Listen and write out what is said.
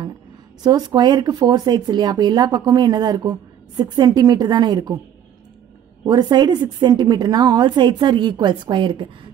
So ஸ்கொயருக்கு 4 sides இல்லையா? அப்போ எல்லா பக்கமுமே என்னதான் இருக்கும்? 6 சென்டிமீட்டர் தானே இருக்கும். ஒரு side 6 சென்டிமீட்டர்னா all sides are equal ஸ்கொயருக்கு.